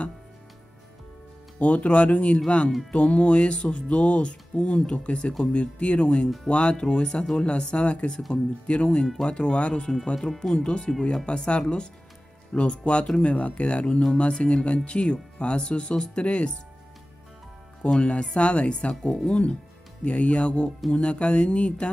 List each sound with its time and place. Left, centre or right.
1.6 s speech: left
2.4 s music: left
9.0 s music: centre
10.5 s speech: left
11.2 s music: left
13.2 s speech: left
14.4 s music: left
17.8 s speech: left
18.2 s music: left